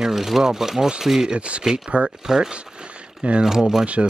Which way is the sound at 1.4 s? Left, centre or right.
Right.